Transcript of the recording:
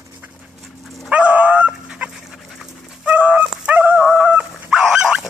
(no speech)